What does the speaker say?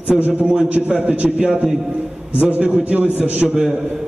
Це вже, по-моєму, четвертий чи п'ятий. Завжди хотілося, щоб